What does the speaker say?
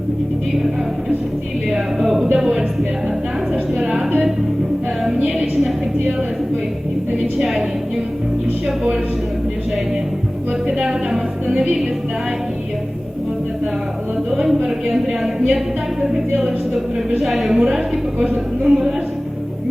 И ощутили удовольствие от танца, что радует. Мне лично хотелось бы из замечаний еще больше напряжения. Вот когда вы там остановились, да, и вот эта ладонь по руке Андрианы, мне так захотелось, чтобы пробежали мурашки по коже, но мурашек.